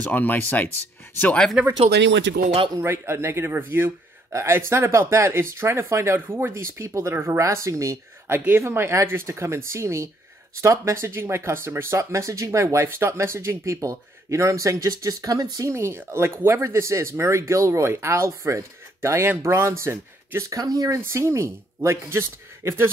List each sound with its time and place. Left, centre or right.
0.0 s speech: left
2.8 s speech: right
15.7 s speech: right
21.0 s speech: right